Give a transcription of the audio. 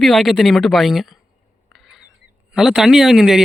வாய்க்கால் தண்ணி மட்டும் பாயுங்க. நல்லா தண்ணி ஆகுங்க இந்த ஏரியா.